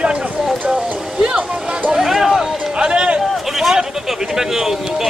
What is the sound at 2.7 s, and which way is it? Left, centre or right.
Run, right.